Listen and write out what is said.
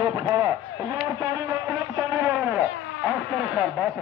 پٹھانا یار، تاڑی مارو، تاڑی مارو میرا۔ اختر خان بس۔